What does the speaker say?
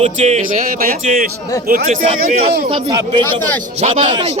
25, 25, 25, 26, 26, 27।